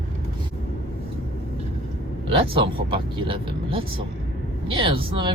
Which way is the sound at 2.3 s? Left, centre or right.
Centre.